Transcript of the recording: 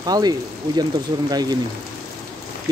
Kali hujan terus kayak gini.